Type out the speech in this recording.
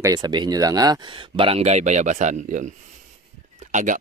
Kayo sabihin nyo lang ha, Barangay Bayabasan. Yun. Aga.